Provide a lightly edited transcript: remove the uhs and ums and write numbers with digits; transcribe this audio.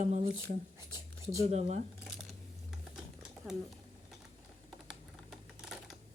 Alırsın. Burada da var. Tamam.